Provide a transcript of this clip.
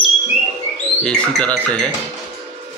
ये इसी तरह से है।